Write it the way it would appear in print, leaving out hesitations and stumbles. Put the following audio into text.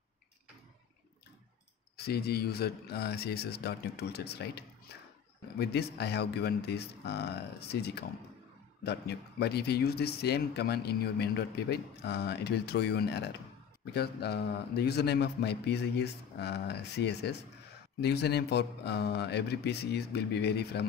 Cg user css.nuke toolsets, right? With this I have given this cgcomp.nuke, but if you use this same command in your main.py, it will throw you an error because the username of my PC is css. The username for every PC will be vary from